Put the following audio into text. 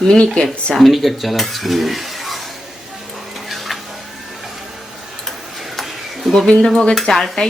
মিনিকেট চাল। মিনিকেট চাল, আচ্ছা। গোবিন্দভোগের চালটাই।